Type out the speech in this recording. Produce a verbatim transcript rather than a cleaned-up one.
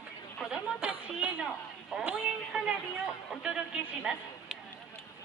子どもたちへの応援花火をお届けします。